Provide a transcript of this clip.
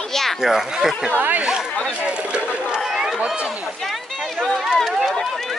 Yeah. Yeah. 멋지네.